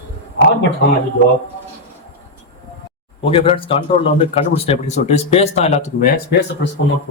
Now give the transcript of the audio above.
R பட்டனா? ஐயோ. Okay friends, கண்ட்ரோலில் வந்து கண்டுபிடிச்சிட்டேன் அப்படின்னு சொல்லிட்டு ஸ்பேஸ் தான் எல்லாத்துக்குமே. ஸ்பேஸை ப்ரெஸ் பண்ண.